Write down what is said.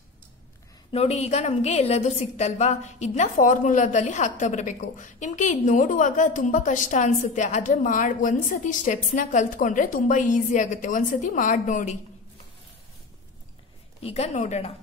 ನೋಡಿ, ಈಗ ನಮಗೆ ಎಲ್ಲದೂ ಸಿಕ್ತಲ್ವಾ? ಇದನ್ನ ಫಾರ್ಮುಲಾದಲ್ಲಿ ಹಾಕ್ತಾ ಬರಬೇಕು. ನಿಮಗೆ ಇದು ನೋಡುವಾಗ ತುಂಬ ಕಷ್ಟ ಅನ್ಸುತ್ತೆ, ಆದರೆ ಒಂದ್ಸತಿ ಸ್ಟೆಪ್ಸ್ನ ಕಲ್ತ್ಕೊಂಡ್ರೆ ತುಂಬ ಈಸಿ ಆಗುತ್ತೆ. ಒಂದ್ಸತಿ ಮಾಡಿ ನೋಡಿ. ಈಗ ನೋಡೋಣ.